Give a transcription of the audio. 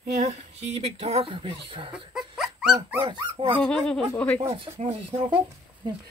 Yeah, she's a big talker, Betty Crocker. Oh, what? What? Oh, boy. What? What is snuggle?